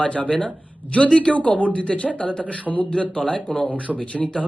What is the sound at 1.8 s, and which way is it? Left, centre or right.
Speech, left.